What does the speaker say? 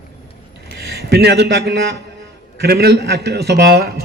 പിന്നെ അതുണ്ടാക്കുന്ന criminal act സ്വഭാവ.